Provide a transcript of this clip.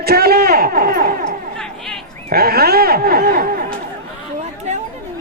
చాలా. ఆహా.